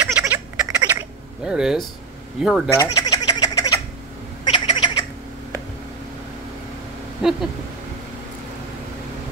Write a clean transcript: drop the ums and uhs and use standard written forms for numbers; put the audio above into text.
There it is. You heard that.